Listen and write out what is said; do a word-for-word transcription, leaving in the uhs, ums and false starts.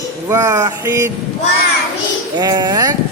ওয়াহিদ। এক।